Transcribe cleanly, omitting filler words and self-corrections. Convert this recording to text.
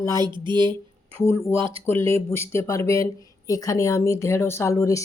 Like দিয়ে full watch করলে বুঝতে পারবেন। এখানে আমি ঢেঁড়স আলু।